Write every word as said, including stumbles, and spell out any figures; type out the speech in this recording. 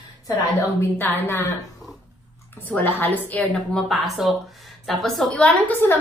Sarado ang bintana. So, wala halos air na pumapasok. Tapos, so, iwanan ko sila.